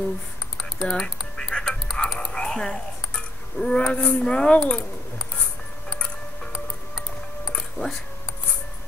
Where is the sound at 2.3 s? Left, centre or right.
Centre.